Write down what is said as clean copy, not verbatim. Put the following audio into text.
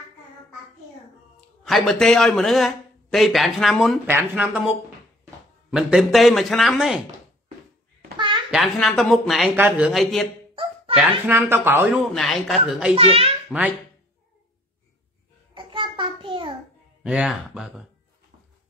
ហើយបើទេឲ្យមនុស្សទេ5ឆ្នាំមុន5ឆ្នាំទៅមុខមិនទេមួយឆ្នាំទេ5ឆ្នាំទៅមុខណែឯងកើតរឿងអីទៀត5ឆ្នាំទៅក្រោយនោះណែឯងកើតរឿងអីទៀតម៉េចយ៉ាបើ។